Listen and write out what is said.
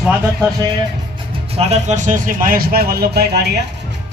સ્વાગત થશે. સ્વાગત કરશે શ્રી મહેશભાઈ વલ્લભભાઈ ગાડિયા.